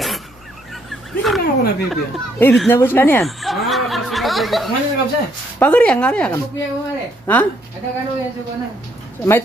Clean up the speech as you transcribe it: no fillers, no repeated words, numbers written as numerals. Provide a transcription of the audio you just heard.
Di ka na ako na bibi. Bit na bos kaniyan. Pagari ang ari akan. Ha? May.